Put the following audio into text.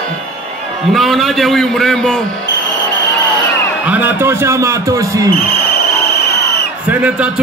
Mnaonaje huyu mrembo? Anatosha ama hatoshi? Senator.